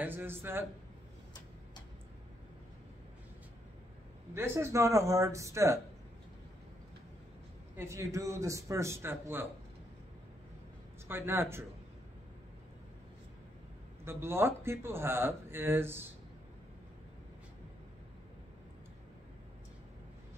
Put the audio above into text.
Is that this is not a hard step if you do this first step well. It's quite natural. The block people have is